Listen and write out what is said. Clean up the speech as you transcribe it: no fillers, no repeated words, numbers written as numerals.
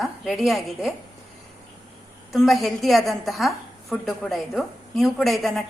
ರೆಡಿಯಾಗಿದೆ. ತುಂಬ ಹೆಲ್ದಿ ಆದಂತಹ ಫುಡ್ ಕೂಡ ಇದು. ನೀವು ಕೂಡ ಇದನ್ನು.